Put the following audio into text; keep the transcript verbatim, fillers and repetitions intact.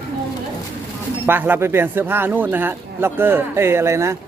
ไปเราไปเปลี่ยนเสื้อผ้านู่นนะฮะล็อกเกอร์ เอ้ยอะไรนะ